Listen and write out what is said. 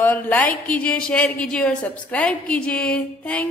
और लाइक कीजिए, शेयर कीजिए और सब्सक्राइब कीजिए। Thank.